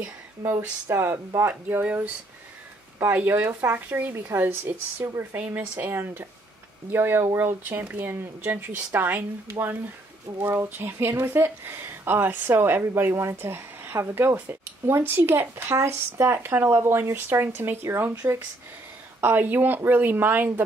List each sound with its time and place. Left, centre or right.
0.5 s speech: right
1.5 s speech: right
19.2 s speech: right